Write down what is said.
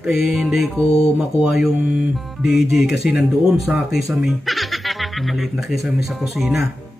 Eh, hindi ko makuha yung DJ kasi nandoon sa kisame. Na maliit na kisame sa kusina.